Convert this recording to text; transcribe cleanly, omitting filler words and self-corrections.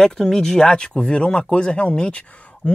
Aspecto midiático, virou uma coisa realmente